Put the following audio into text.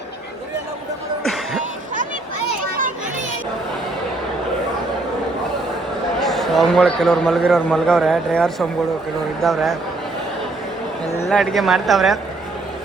ಸ್ವಾಮಿಗಳು ಕೆಲವ್ರು ಮಲಗಿರೋರು ಮಲ್ಗವ್ರೆ, ಡ್ರೈವರ್ ಸ್ವಾಮಿಗಳು ಕೆಲವ್ರು ಇದ್ದವ್ರೆ, ಎಲ್ಲ ಅಡುಗೆ ಮಾಡ್ತಾವ್ರೆ.